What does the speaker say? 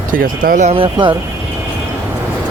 ঠিক আছে, তাহলে আমি আপনার।